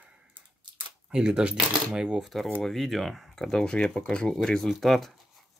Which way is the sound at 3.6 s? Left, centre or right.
Centre.